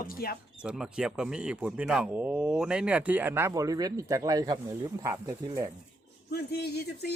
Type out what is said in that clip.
เขียบ สวนมะเขียบก็มีอีกผลพี่น้องโอ้ในเนื้อที่อาณาบริเวณนี่จากไรครับเนี่ยลืมถามแต่ที่แรก พื้นที่ 24